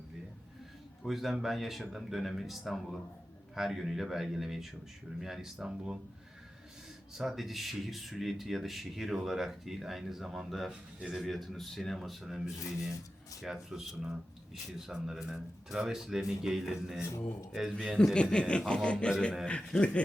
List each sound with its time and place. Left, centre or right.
1.0 s speech: centre
7.2 s speech: centre
13.4 s speech: centre
17.7 s a man's voice: centre